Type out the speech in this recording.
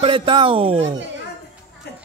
Apretado.